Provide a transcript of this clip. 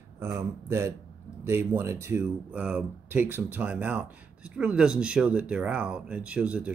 that they wanted to take some time out. This really doesn't show that they're out. It shows that they're